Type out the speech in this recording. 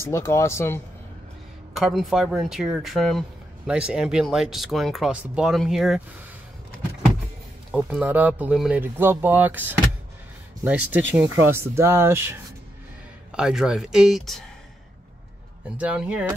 Look awesome. Carbon fiber interior trim. Nice ambient light just going across the bottom here. Open that up, illuminated glove box. Nice stitching across the dash. iDrive 8. And down here,